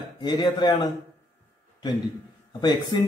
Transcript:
Area എത്രയാണ്? 20. അപ്പൊ X.